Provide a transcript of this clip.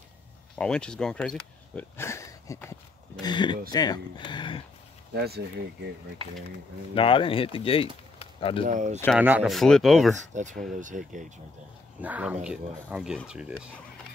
My winch is going crazy, but damn. That's a hit gate right there. No, I didn't hit the gate. I just trying not to flip over. That's one of those hit gates right there. Nah, I'm getting through this.